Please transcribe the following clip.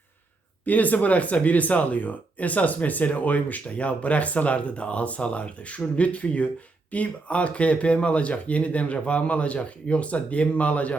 Birisi bıraksa birisi alıyor. Esas mesele oymuş da ya bıraksalardı da alsalardı. Şu Lütfü'yü bir AKP mi alacak, Yeniden Refah mı alacak, yoksa DEM mi alacak?